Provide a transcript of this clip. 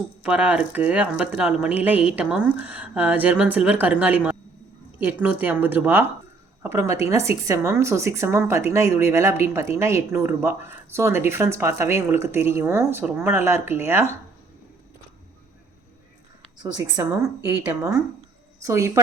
சூப்பராக இருக்குது. 54 மணியில் 8 mm ஜெர்மன் சில்வர் கருங்காலி 850 ரூபா. அப்புறம் பார்த்தீங்கன்னா 6 mm. ஸோ 6 mm பார்த்தீங்கன்னா இதோடைய விலை அப்படின்னு பார்த்தீங்கன்னா 800 ரூபா. ஸோ அந்த டிஃப்ரென்ஸ் பார்த்தாவே உங்களுக்கு தெரியும். ஸோ ரொம்ப நல்லா இருக்கு இல்லையா? So 6 mm, 8 mm. So இப்போ.